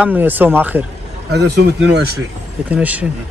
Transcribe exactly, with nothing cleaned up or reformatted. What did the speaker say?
كم سوم آخر؟ هذا سوم اثنين وعشرين. اثنين وعشرين.